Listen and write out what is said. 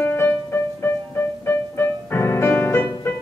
(no speech)